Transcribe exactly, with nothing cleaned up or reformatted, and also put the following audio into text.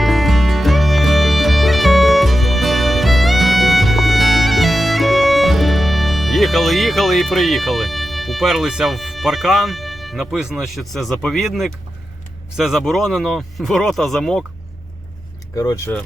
Їхали, їхали і приїхали. Уперлися в паркан. Написано, що це заповідник. Все заборонено, ворота, замок. Коротше,